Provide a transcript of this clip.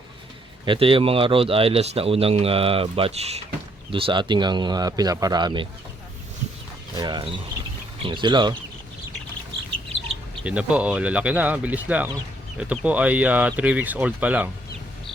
Ito yung mga Rhode Islands na unang batch do sa ating pinaparami. Ayan. Yan sila oh. Yan na po, oh, lalaki na, bilis lang. Ito po ay 3 weeks old pa lang.